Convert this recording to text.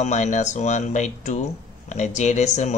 minus 1 by 2, মানে Z S এর।